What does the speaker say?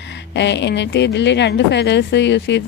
എന്നിട്ട് ഇതിൽ 2 feathers use ചെയ്ത്.